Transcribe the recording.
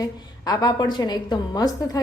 આ પાપડ છે ને એકદમ મસ્ત થાય.